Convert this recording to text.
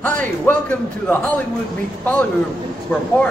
Hi, welcome to the Hollywood Meets Bollywood, where part